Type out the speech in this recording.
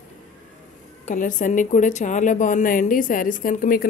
Colours అన్నీ కూడా చాలా బాగున్నాయండి. ఈ శారీస్ కనుక మీకు